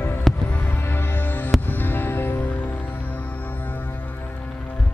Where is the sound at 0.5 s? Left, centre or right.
Left.